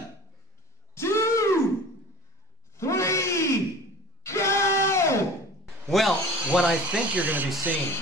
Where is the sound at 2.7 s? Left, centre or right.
Left.